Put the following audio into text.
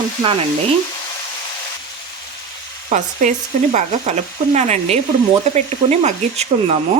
ఉంటున్నానండి. పసుపు వేసుకుని బాగా కలుపుకున్నానండి. ఇప్పుడు మూత పెట్టుకుని మగ్గించుకుందాము.